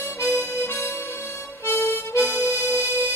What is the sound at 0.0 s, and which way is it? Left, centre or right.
Music, left.